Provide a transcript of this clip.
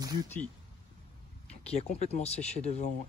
Beauty qui a complètement séché devant.